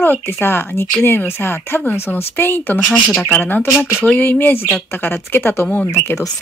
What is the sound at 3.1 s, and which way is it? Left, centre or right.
Speech, centre.